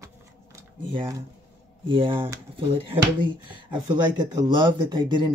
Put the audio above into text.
Yeah. Yeah, I feel it heavily. I feel like that the love that they didn't